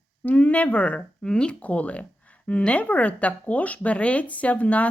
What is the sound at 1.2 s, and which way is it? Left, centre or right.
Speech, centre.